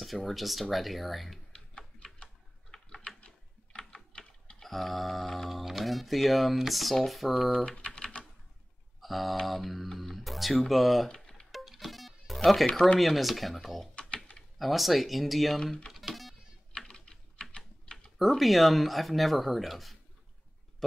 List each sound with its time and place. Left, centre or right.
0.0 s speech: centre
1.5 s tick-tock: centre
2.7 s typing: centre
7.7 s typing: left
9.0 s speech: centre
11.1 s typing: centre
11.5 s music: centre
13.0 s speech: centre
13.9 s typing: left
14.3 s speech: centre
15.6 s speech: centre
15.9 s music: centre
16.7 s typing: centre
18.2 s speech: centre